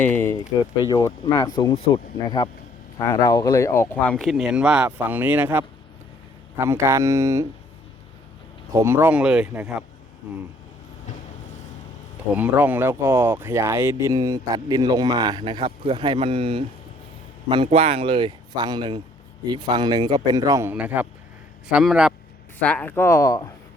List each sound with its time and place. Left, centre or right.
0.0 s speech: centre
6.7 s speech: centre
8.7 s speech: centre
12.3 s speech: centre